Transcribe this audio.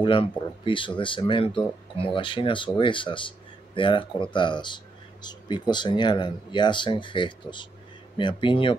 Por los pisos de cemento como gallinas obesas de alas cortadas. Sus picos señalan y hacen gestos. Me apiño.